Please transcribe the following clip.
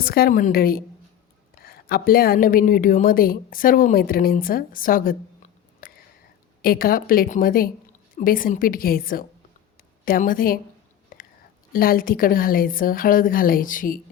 नमस्कार मंडळी, आपल्या नवीन व्हिडिओमध्ये सर्व मैत्रिणींचं स्वागत. एका प्लेटमध्ये बेसन पीठ घ्यायचं, त्यामध्ये लाल तिखट घालायचं, हळद घालायची.